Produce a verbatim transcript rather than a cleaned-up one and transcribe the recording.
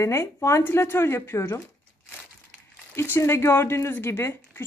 Vantilatör yapıyorum. İçinde gördüğünüz gibi küçük.